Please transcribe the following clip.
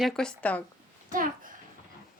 Якось так. Так.